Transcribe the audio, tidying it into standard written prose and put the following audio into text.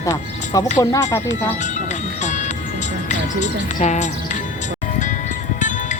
ค่ะขอบพระคุณมากค่ะพี่คะค่ะ สาธุจ้ะ ค่ะ